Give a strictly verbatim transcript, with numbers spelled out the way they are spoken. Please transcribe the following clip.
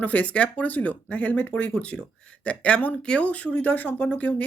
Face cap পরেছিল না helmet পরেই ঘুরছিল? তা এমন কেউ সুহৃদয় সম্পন্ন কেউ নেই?